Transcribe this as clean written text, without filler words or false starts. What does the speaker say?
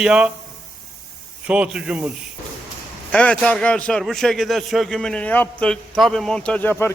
Yağ soğutucumuz. Evet arkadaşlar, bu şekilde sökümünü yaptık. Tabi montaj yaparken.